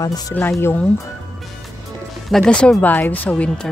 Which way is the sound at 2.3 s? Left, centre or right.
Centre.